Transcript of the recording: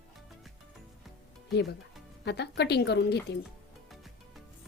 हे बघा, आता कटिंग करून घेते मी.